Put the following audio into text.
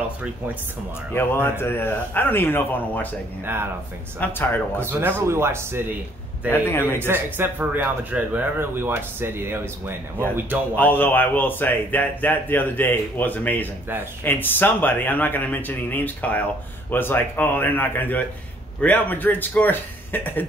All 3 points tomorrow. Yeah, well, I don't even know if I want to watch that game. I don't think so. I'm tired of watching. Because whenever we watch City, they, except for Real Madrid, whenever we watch City, they always win. And when we don't watch, although I will say that the other day was amazing. That's true. And somebody, I'm not going to mention any names, Kyle, was like, "Oh, they're not going to do it." Real Madrid scored.